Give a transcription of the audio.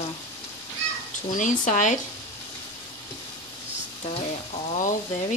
Tuna inside. Stir it all very.